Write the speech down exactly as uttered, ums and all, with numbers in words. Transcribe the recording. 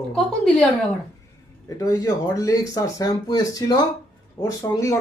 কখন দিলি অর্ডার আবার? এটা ওই যে হরলিক্স আর শ্যাম্পু এসছিল, ওর সঙ্গেই।